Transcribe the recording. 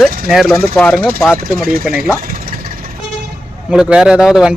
நேரில் வந்து பாருங்கள், பார்த்துட்டு முடிவு பண்ணிக்கலாம். உங்களுக்கு வேறு ஏதாவது வண்டி.